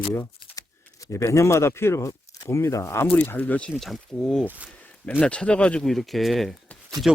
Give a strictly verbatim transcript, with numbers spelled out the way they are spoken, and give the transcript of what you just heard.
예, 매년마다 피해를 봅니다. 아무리 잘 열심히 잡고 맨날 찾아가지고 이렇게 뒤져.